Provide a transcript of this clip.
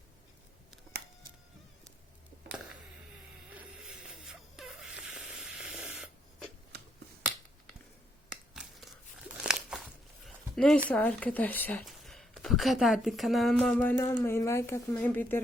Neyse arkadaşlar. Bu kadardı. Kanalıma abone olmayı, like atmayı, bildirim.